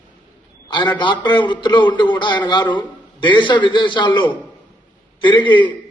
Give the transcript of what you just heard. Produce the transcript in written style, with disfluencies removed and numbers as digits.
ఆయన డాక్టర్ వృత్తిలో ఉండి కూడా ఆయన గారు దేశ విదేశాల్లో తిరిగి.